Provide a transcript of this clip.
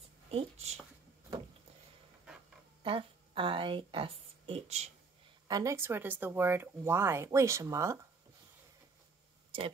H. F I S H. Our next word is the word why. 为什么？